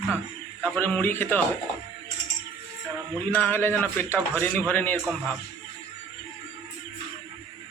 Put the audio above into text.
হ্যাঁ, তারপরে মুড়ি খেতে হবে। মুড়ি না হলে যেন পেটটা ভরেনি ভরেনি এরকম ভাব।